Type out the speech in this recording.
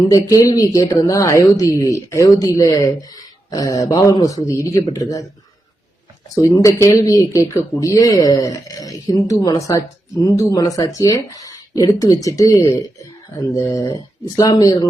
இந்த கேள்வியை கேட்டிருந்தா அயோத்தியில பாபர் மசூதி இடிக்கப்பட்டிருக்காது. ஸோ இந்த கேள்வியை கேட்கக்கூடிய இந்து மனசாட்சியை எடுத்து வச்சுட்டு அந்த இஸ்லாமியர்கள்.